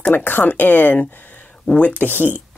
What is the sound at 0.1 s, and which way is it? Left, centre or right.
Speech, left.